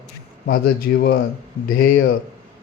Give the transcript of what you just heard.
माझं जीवन, ध्येय.